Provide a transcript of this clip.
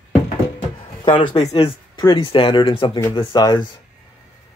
Counter space is pretty standard in something of this size.